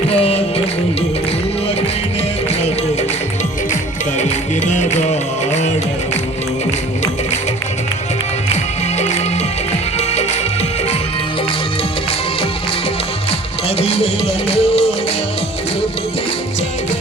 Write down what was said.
పాదములు, అగ్నినేత్రములు కలిగిన వాడవు. పదివేలలో.